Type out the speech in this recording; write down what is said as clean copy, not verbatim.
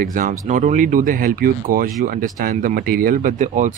Exams. Not only do they help you gauge you understand the material, but they also